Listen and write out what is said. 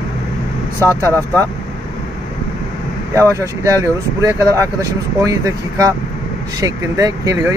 Sağ tarafta. Yavaş yavaş ilerliyoruz. Buraya kadar arkadaşımız 17 dakika şeklinde geliyor.